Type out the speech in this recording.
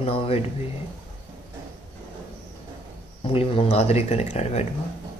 නාව වැඩුවේ මුලින්ම මං ආදරය කරන කෙනාට වැඩුවා.